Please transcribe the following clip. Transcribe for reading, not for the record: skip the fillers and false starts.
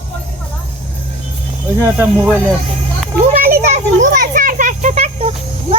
ওইখানে একটা মোবাইল আছে। মোবাইলই তো আছে, মোবাইল চার পাঁচটা থাকতো।